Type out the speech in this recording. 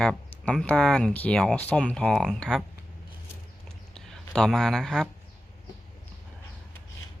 ครับ น้ำตาลเขียวส้มทองครับ ต่อมานะครับ